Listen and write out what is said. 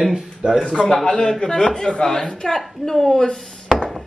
Da ist Es kommen da alle Gewürze rein. Muskatnuss.